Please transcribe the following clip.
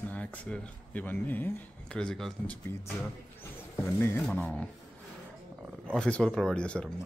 Snacks ఇవన్నీ crazy calls నుంచి pizza ఇవన్నీ మనం ఆఫీస్ వాళ్ళు ప్రొవైడ్ చేశారన్నమాట.